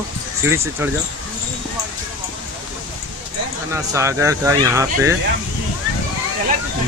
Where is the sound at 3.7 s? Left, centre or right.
Centre.